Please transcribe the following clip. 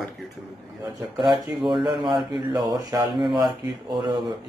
Market से मिल जाएगी। अच्छा, Karachi golden market, Lahore Shalmi market और।